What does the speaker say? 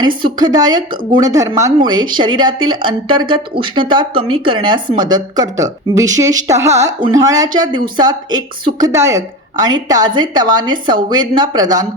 आणि सुखदायक गुणधर्मांमुळे शरीरातील अंतर्गत उष्णता कमी करण्यास मदत करतं. विशेषतः उन्हाळ्याच्या दिवसात एक सुखदायक आणि ताजेतवाने संवेदना प्रदान.